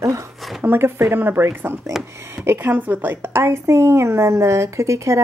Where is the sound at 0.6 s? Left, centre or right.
Right.